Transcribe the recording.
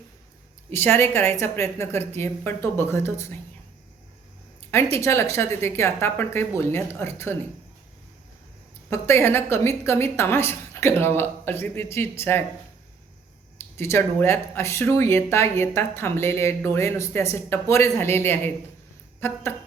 इशारे करायचा प्रयत्न करते, पण तो बघतच नाही. आणि तिच्या लक्षात येते की आता आपण काही बोलण्यात अर्थ नाही, फक्त ह्यांना कमीत कमी तमाशा करावा अशी तिची इच्छा आहे. तिच्या डोळ्यात अश्रू येता येता थांबलेले आहेत, डोळे नुसते असे टपोरे झालेले आहेत. फक्त.